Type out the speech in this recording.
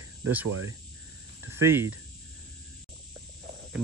This way to feed.